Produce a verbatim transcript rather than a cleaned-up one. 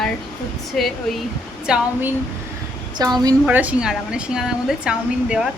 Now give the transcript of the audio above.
আর হচ্ছে ওই chowmein, chowmein ভরা সিঙ্গারা, মানে সিঙ্গারার মধ্যে চাউমিন দেওয়া।